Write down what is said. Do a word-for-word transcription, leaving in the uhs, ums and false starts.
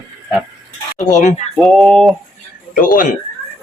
ครับ ครับผม โอ้ ตัวอ้น